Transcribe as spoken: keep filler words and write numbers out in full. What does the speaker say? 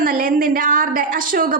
എന്നല്ലേ? എന്തിന്റെ? ആരുടെ? അശോക.